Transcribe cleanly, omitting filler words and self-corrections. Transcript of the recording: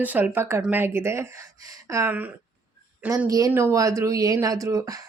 ಸ್ವಲ್ಪ ಕಡಿಮೆ ಆಗಿದೆ. ನನಗೇನು ನೋವಾದರೂ ಏನಾದರೂ.